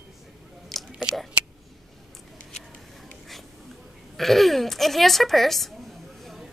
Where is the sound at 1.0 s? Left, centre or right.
Centre.